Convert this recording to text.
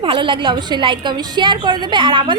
ভালো লাগলে অবশ্যই like, comment, share করে দেবে। আর আমাদের।